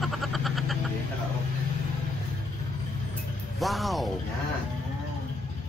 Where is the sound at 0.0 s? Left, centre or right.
Centre.